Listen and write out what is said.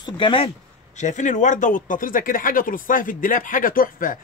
بصوا الجمال، شايفين الورده والتطريزه كده، حاجة ترصها في الدولاب، حاجة تحفة.